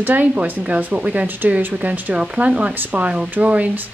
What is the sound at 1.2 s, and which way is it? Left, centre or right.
Speech, right.